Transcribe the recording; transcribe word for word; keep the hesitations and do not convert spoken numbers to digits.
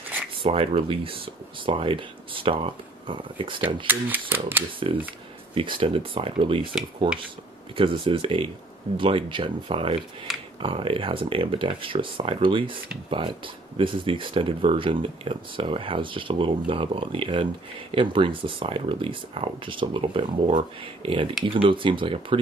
slide release, slide stop uh, extension. So this is the extended slide release, and of course, because this is a like Gen five, uh, it has an ambidextrous slide release, but this is the extended version, and so it has just a little nub on the end and brings the slide release out just a little bit more. And even though it seems like a pretty